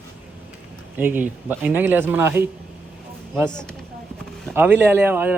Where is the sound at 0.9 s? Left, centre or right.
Centre.